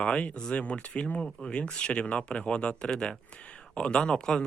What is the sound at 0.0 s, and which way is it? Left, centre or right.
Speech, centre.